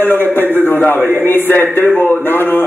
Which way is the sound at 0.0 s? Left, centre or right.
Left.